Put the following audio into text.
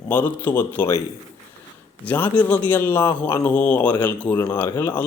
மருத்துவத்துறை. ஜாபிர் ரலியல்லாஹு அன்ஹு அவர்கள் கூறினார்கள்,